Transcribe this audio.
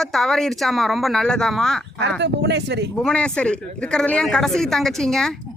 தவறிடுச்சாமா, ரொம்ப நல்லதாமா. அடுத்து புவனேஸ்வரி. புவனேஸ்வரி இருக்கிறதுலயே கடைசி தங்கச்சிங்க.